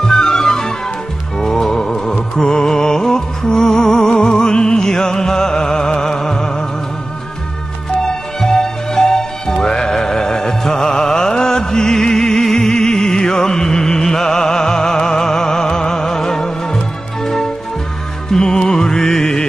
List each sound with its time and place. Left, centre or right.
0.0 s music: centre
8.0 s music: centre